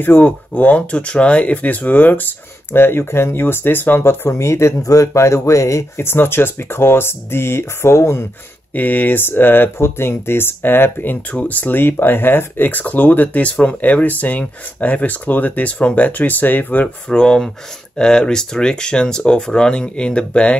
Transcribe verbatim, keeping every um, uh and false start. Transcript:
If you want to try if this works, uh, you can use this one, but for me it didn't work. By the way, it's not just because the phone is uh, putting this app into sleep. I have excluded this from everything. I have excluded this from battery saver, from uh, restrictions of running in the back.